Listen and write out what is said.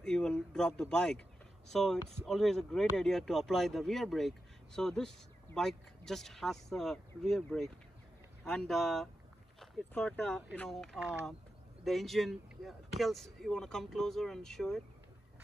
You will drop the bike. So it's always a great idea to apply the rear brake. So this bike just has the rear brake, and it's got the engine kills. You want to come closer and show it?